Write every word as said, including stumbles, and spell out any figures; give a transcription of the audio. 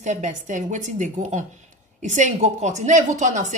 Step by step wetin dey go on. E say im go court. E no even tell am say.